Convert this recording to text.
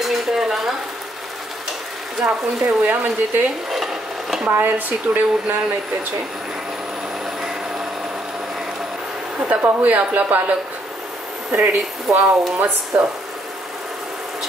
मिनिटं याला ना झाकून ठेवूया, म्हणजे ते बाहेर शितुडे उडणार नाहीत त्याचे. आता पाहूया आपला पालक रेडी. वाव, मस्त.